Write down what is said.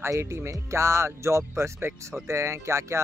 IIT में क्या job prospects होते हैं, क्या क्या।